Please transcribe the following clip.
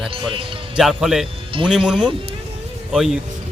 আঘাত করে, যার ফলে মুনি মুর্মু ওই